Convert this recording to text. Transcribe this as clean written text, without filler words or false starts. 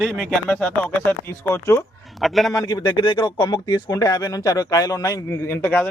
మీకు 80% ఒకేసారి తీసుకోవచ్చు. అట్లనే మనకి దగ్గర దగ్గర ఒక కొమ్మకు తీసుకుంటే 50 నుంచి 60 కాయలు ఉన్నాయి. ఇంత కాదు.